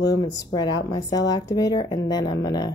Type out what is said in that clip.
Bloom and spread out my cell activator, and then I'm gonna